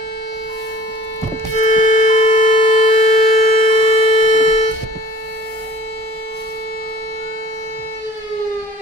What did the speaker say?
(no speech)